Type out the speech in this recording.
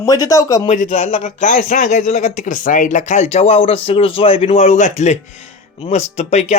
मजेत आहो का? मजेत आला का? काय सांगायचं का, तिकडे साईडला खालच्या वावरात सगळं सोयाबीन वाळू घातले मस्त पैकी.